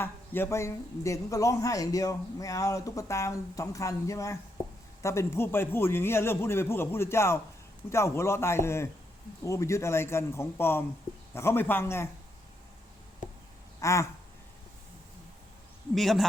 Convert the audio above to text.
อย่าไปเด็กมันก็ร้องไห้อย่างเดียว ไม่เอาตุ๊กตามันสำคัญใช่ไหม ถ้าเป็นพูดไปพูดอย่างเงี้ยเรื่องพูดนี้ไปพูดกับพระพุทธเจ้าพระเจ้าหัวเราะตายเลยโอ้ไปยึดอะไรกันของปลอม แต่เขาไม่ฟังไง อ่ะ มีคำถาม